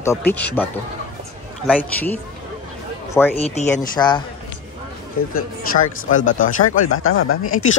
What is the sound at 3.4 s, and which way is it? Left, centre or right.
Speech, centre.